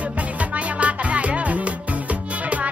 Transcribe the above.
กันนิดกันหน่อยอย่าว่ากันได้เด้อ บ่ได้ว่า